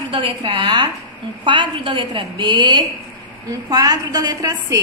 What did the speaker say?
Da letra A, um quadro da letra B, um quadro da letra C.